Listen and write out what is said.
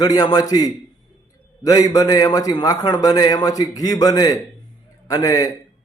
ઘડિયામાંથી દહીં બને, એમાંથી માખણ બને, એમાંથી ઘી બને અને.